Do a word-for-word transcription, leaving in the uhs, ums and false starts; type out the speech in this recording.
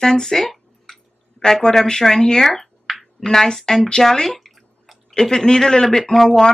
Like what I'm showing here, nice and jelly. If it needs a little bit more water,